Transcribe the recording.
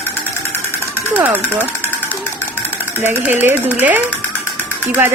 বাবা, দেখ হেলে দুলে কি।